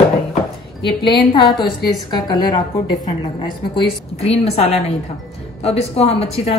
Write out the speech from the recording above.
रहा है। ये प्लेन था तो इसलिए इसका कलर आपको डिफरेंट लग रहा है, इसमें कोई ग्रीन मसाला नहीं था। तो अब इसको हम अच्छी तरह